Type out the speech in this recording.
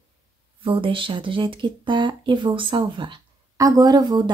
Vou deixar do jeito que tá e vou salvar. Agora, eu vou dar